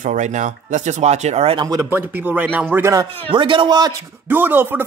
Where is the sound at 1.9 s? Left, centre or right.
Right.